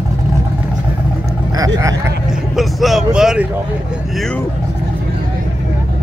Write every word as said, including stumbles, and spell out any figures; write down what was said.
What's up, buddy? You?